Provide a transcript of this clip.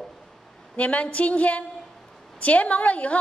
你们今天结盟了以后。